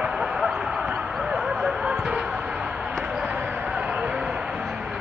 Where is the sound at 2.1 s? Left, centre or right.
Centre.